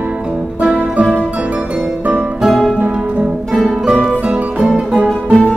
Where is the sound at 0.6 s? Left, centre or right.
Right.